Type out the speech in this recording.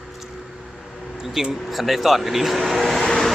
จริงๆ คันได้ซ้อนก็ดี